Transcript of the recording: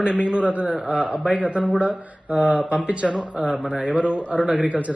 ఎమ్మిగనూరు అతను అబ్బాయికి అతను కూడా పంపించాను. మన ఎవరు అరుణ్ అగ్రికల్చర్.